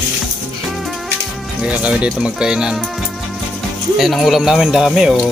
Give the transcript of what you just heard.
Ngayon kami dito magkainan. Ayan ang ulam namin, dami oh.